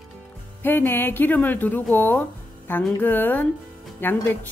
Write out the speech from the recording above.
팬에 기름을 두르고 당근, 양배추,